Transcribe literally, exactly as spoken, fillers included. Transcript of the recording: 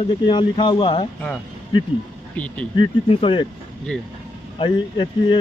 देखिए यहाँ लिखा हुआ है हाँ। PT PT PT तीन सौ एक जी। एक।